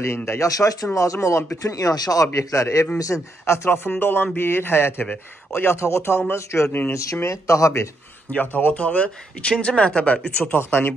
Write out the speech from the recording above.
Yaşayış üçün lazım olan bütün iaşə obyektləri evimizin ətrafında olan bir həyət evi. O yataq otağımız gördüyünüz kimi daha bir yataq otağı. İkinci mərtəbə 3 otaqdan.